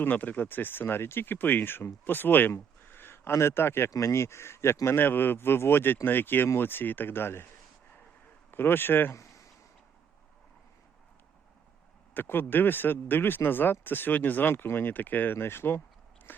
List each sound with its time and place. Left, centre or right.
0.0 s speech: left
2.5 s a sound: left
3.8 s speech: left
8.4 s speech: left
9.1 s a sound: left
12.1 s speech: left
14.5 s speech: left